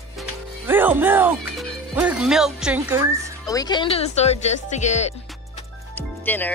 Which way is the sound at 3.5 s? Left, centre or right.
Centre.